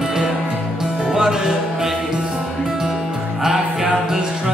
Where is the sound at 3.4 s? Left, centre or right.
Centre.